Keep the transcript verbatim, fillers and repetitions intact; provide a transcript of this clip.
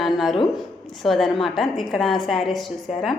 అన్నారు. సో అదనమాట. ఇక్కడ శారీస్ చూసారా?